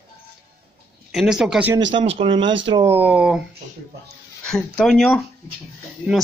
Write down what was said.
En esta ocasión estamos con el maestro Toño. Nos